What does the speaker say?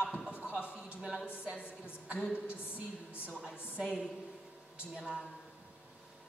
Cup of coffee. Dumelang says it is good to see you, so I say, Dumelang.